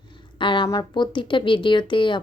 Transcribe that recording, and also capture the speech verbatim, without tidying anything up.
আর আমার প্রতিটা ভিডিওতে।